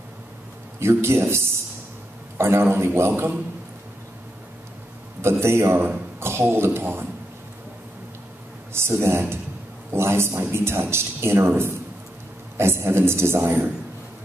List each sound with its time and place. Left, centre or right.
0.7 s a man's voice: right
5.4 s a man's voice: right
8.7 s a man's voice: right